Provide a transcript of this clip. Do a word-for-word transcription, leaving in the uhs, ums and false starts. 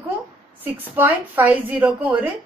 Six point five ஜீரோக்கும் ஒரு.